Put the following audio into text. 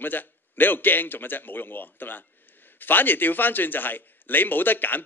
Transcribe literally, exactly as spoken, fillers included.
乜啫？你喺度驚做乜啫？冇用喎，得嘛？反而調翻轉就係你冇得揀。